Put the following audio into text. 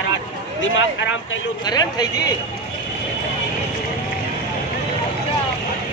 दिमाग खराब कैलू, करंट है जी।